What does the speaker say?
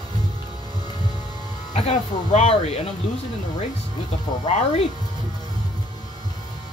I got a Ferrari and I'm losing in the race with a Ferrari?